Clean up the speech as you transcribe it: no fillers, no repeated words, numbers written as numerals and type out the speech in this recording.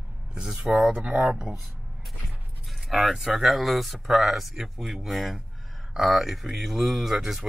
This is for all the marbles. All right, so I got a little surprise if we win. If we lose, I just